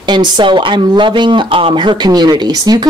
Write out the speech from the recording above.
And so I'm loving her community. So you can